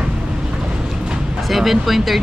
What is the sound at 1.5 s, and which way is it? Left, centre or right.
Speech, centre.